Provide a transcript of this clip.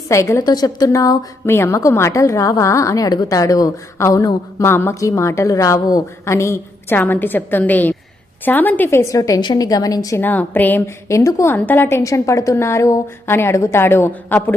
సైగలతో చెప్తున్నావు, మీ అమ్మకు మాటలు రావా అని అడుగుతాడు. అవును, మా అమ్మకి మాటలు రావు అని చామంతి చెప్తుంది. చామంతి ఫేస్లో టెన్షన్ని గమనించిన ప్రేమ్, ఎందుకు అంతలా టెన్షన్ పడుతున్నారు అని అడుగుతాడు. అప్పుడు